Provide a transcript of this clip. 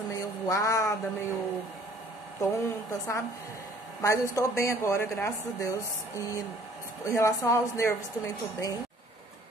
Meio voada, meio tonta, sabe? Mas eu estou bem agora, graças a Deus. E em relação aos nervos também estou bem.